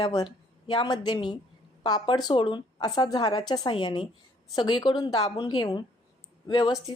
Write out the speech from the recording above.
यामध्ये मी पापड सोडून असा झाराच्या साह्याने सगळीकडून दाबून घेऊन व्यवस्थित.